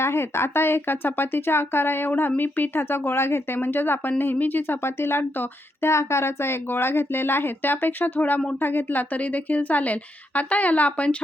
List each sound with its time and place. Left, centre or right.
0.0 s a woman's voice: left